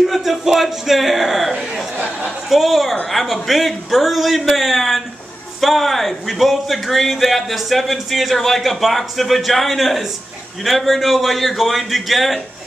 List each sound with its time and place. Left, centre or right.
0.0 s speech: centre
1.5 s speech: centre
2.0 s a sound: right
2.5 s speech: centre